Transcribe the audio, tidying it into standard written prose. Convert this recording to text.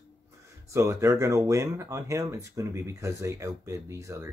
So if they're going to win on him, it's going to be because they outbid these other